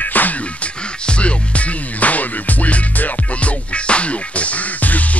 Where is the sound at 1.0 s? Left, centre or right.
Left.